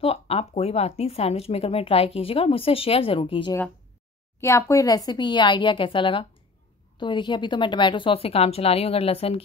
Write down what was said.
तो आप कोई बात नहीं, सैंडविच मेकर में ट्राई कीजिएगा और मुझसे शेयर ज़रूर कीजिएगा कि आपको ये रेसिपी, ये आइडिया कैसा लगा। तो देखिए अभी तो मैं टमाटो सॉस से काम चला रही हूँ, अगर लहसुन।